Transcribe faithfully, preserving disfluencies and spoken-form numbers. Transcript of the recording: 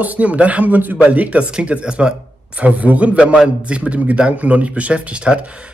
Rausnehmen. Und dann haben wir uns überlegt, das klingt jetzt erstmal verwirrend, wenn man sich mit dem Gedanken noch nicht beschäftigt hat.